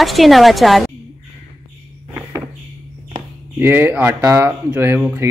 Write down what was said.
राष्ट्रीय नवाचार। ये आटा जो है वो खरीद।